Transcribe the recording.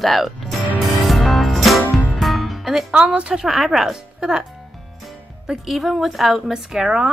Out. And they almost touch my eyebrows. Look at that. Like, even without mascara